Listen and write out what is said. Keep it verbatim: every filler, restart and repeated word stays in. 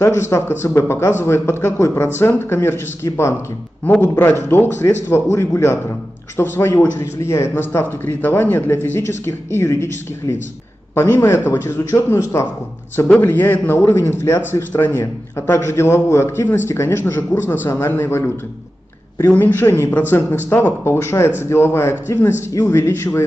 Также ставка Ц Б показывает, под какой процент коммерческие банки могут брать в долг средства у регулятора, что в свою очередь влияет на ставки кредитования для физических и юридических лиц. Помимо этого, через учетную ставку Ц Б влияет на уровень инфляции в стране, а также деловую активность и, конечно же, курс национальной валюты. При уменьшении процентных ставок повышается деловая активность и увеличивается